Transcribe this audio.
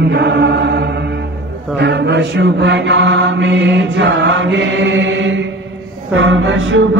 तव शुभ नामे जागे, तव शुभ।